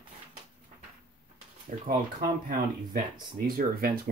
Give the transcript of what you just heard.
They're called compound events. These are events